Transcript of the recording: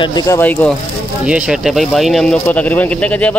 Shirt दिखा भाई को, ये शर्ट है भाई। भाई ने हम लोग को तकरीबन कितने का दिया?